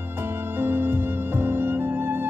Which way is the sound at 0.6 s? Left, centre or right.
Right.